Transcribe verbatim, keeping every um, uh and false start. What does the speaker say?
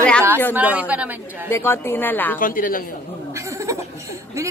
Marami Reaction doon. pa naman dyan. Hindi, konti na lang. Konti na lang yun.